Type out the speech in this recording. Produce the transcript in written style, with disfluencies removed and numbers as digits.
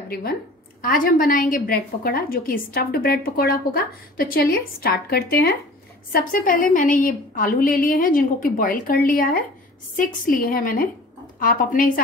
Everyone, आज हम बनाएंगे ब्रेड पकौड़ा जो कि स्टफ्ड ब्रेड पकौड़ा होगा। तो चलिए स्टार्ट करते हैं। सबसे पहले मैंने ये आलू ले लिए हैं जिनको कि बॉईल कर लिया है। 6 लिए हैं मैंने, आप अपने हिसाब।